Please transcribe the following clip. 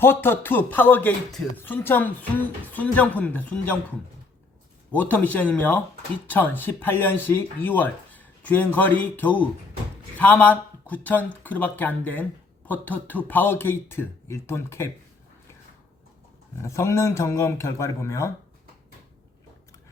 포터2 파워게이트 순정품입니다. 순정품. 오토미션이며 2018년식 2월 주행거리 겨우 49,000km밖에 안 된 포터2 파워게이트 1톤 캡. 성능 점검 결과를 보면